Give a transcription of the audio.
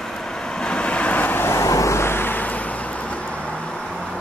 (no speech)